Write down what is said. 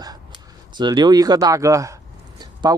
只留一个大哥。包。